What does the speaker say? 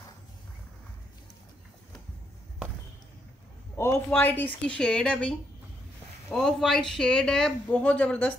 Of white इसकी shade है भाई, off white shade है, बहुत ज़बरदस्त।